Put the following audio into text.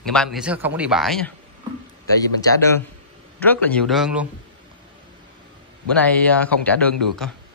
Ngày mai mình sẽ không có đi bãi nha, tại vì mình trả đơn rất là nhiều đơn luôn. Bữa nay không trả đơn được.